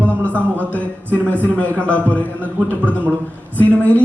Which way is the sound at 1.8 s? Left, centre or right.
Centre.